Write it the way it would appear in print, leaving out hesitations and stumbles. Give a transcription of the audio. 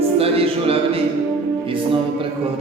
Старі журавлі, і знову приходить.